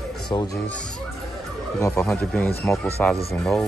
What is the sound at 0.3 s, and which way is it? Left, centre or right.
Speech, centre.